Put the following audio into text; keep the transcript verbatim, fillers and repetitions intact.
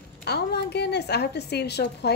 Oh my goodness, I have to see if she'll play.